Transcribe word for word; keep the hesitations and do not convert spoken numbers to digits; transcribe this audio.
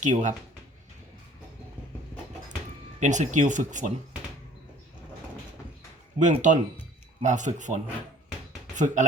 Skill ครับ เป็น skill ฝึกฝน เบื้องต้นมาฝึกฝน ฝึกอะไร